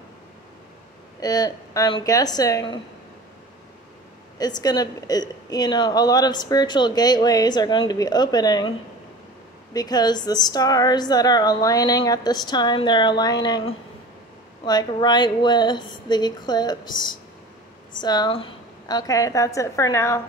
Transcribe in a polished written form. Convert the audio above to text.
I'm guessing it's gonna, you know, a lot of spiritual gateways are going to be opening because the stars that are aligning at this time, they're aligning like right with the eclipse. So, okay, that's it for now.